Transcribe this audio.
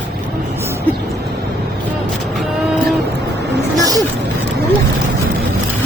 Bilisan natin. Wala.